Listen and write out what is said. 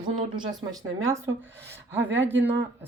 Воно дуже смачне м'ясо, говядина.